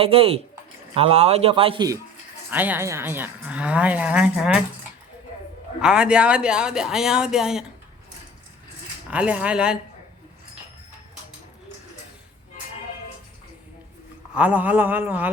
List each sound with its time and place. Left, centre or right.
0.0 s speech: centre
5.8 s speech: centre
9.0 s speech: centre
14.3 s speech: centre